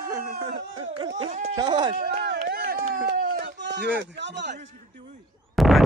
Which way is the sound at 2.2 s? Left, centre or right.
Right.